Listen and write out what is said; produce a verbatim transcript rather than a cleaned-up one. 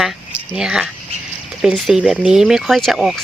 เนี่ยค่ะ จะเป็นสีแบบนี้ไม่ค่อยจะออก